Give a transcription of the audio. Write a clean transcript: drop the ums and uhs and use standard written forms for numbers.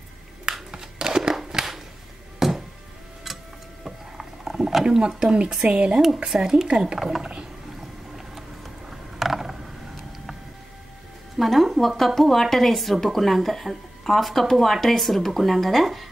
ఇప్పుడు మొత్తం మిక్స్ అయ్యేలా ఒకసారి కలుపుకోండి. మనం ఒక కప్పు వాటర్ వేసి రుబ్బుకున్నాం, half cup water వేసి రుబ్బుకున్నాం కదా.